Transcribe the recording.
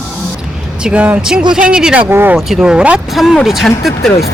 지금 친구 생일이라고 뒤돌아 선물이 잔뜩 들어있어요.